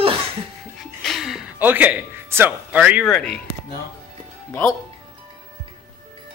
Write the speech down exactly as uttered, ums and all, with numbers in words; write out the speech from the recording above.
Okay, so, are you ready? No. Well,